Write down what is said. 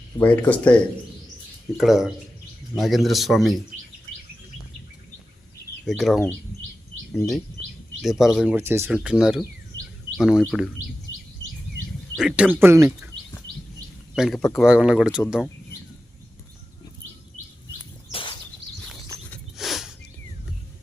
బయటకు వస్తే ఇక్కడ నాగేంద్ర స్వామి విగ్రహం ఉంది. దీపారాధన కూడా చేసి ఉంటున్నారు. మనం ఇప్పుడు ఈ టెంపుల్ని వెనక పక్క భాగంలో కూడా చూద్దాం.